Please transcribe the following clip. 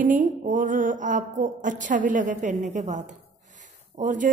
नहीं और आपको अच्छा भी लगे पहनने के बाद। और जो।